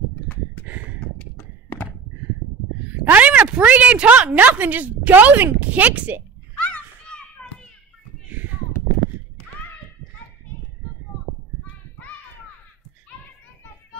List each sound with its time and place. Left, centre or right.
1.1 s a sound: centre
2.8 s a woman's voice: centre
6.6 s children playing: centre